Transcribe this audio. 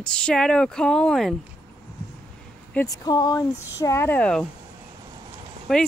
It's Shadow Colin. It's Colin's shadow. What do you